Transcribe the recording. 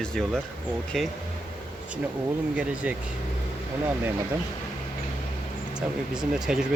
Diyorlar. O okey. Şimdi oğlum gelecek. Onu anlayamadım. Tabii bizim de tecrübe.